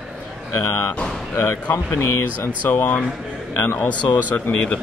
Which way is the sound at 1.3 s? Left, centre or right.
Left.